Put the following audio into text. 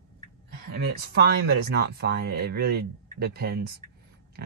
I mean, it's fine, but it's not fine. It really depends.